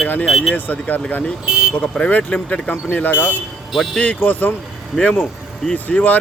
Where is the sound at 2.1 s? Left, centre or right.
Left.